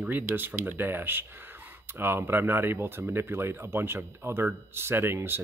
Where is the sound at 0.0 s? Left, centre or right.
Right.